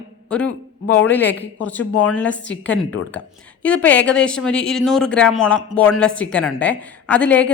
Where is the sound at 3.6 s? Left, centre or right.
Centre.